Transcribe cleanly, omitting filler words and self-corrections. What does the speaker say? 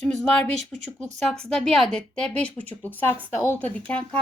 Var 5,5'luk saksıda, bir adet de 5,5'luk saksıda olta diken.